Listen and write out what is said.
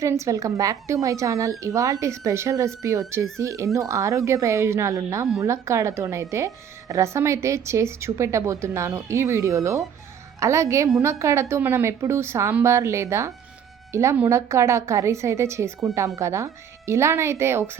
Friends, welcome back to my channel. ఇవాల్టి special recipe వచ్చేసి ఎన్నో ఆరోగ్య ప్రయోజనాలున్న ములక్కాడతోనైతే రసం అయితే చేసి చూపెట్టబోతున్నాను ఈ వీడియోలో. అలాగే మునక్కాడతో మనం ఎప్పుడు సాంబార్ లేదా ఇలా మునక్కాడ కర్రీస్ అయితే చేసుకుంటాం కదా, ఇలానైతే ఒకసారి.